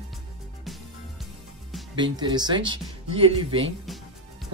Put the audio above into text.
Bem interessante. E ele vem